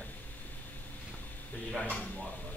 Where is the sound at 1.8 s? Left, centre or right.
Left.